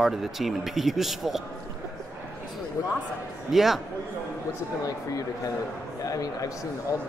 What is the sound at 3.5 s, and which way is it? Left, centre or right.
Speech, centre.